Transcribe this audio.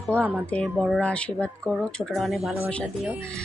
আমাদের বড়রা আশীর্বাদ করো, ছোটরা অনেক ভালোবাসা দিও।